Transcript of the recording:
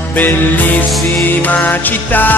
Bellissima città.